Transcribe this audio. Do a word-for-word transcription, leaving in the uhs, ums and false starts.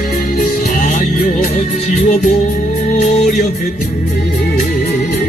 사연 지워보려 해도.